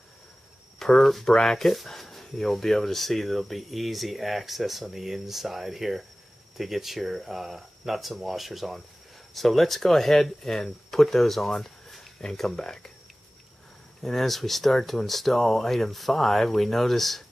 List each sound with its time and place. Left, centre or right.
0.7 s speech: centre
14.0 s speech: centre